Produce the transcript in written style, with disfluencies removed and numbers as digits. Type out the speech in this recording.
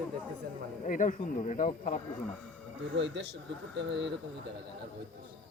দেখতেছেন মানে। এটাও সুন্দর, এটাও খারাপ কিছু না। কিন্তু রোদের দুপুর টাইমে এরকমই দেখা যায় না, রোদ বেশি।